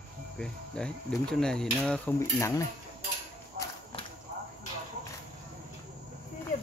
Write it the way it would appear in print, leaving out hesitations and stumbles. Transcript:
Ok, đấy, đứng chỗ này thì nó không bị nắng này.